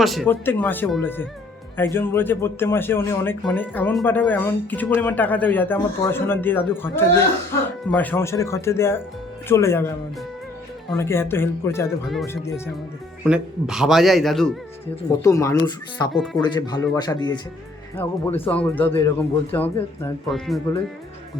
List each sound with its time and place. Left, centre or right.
0.0 s a man's voice: centre
7.9 s a man's voice: centre
10.9 s a man's voice: centre
13.2 s a man's voice: centre
15.2 s a man's voice: centre
16.1 s a man's voice: centre
16.4 s a man's voice: centre